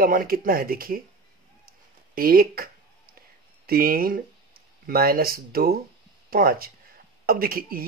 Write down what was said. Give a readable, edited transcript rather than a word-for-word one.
का मान कितना है, देखिए 1 3 -2 5। अब देखिए।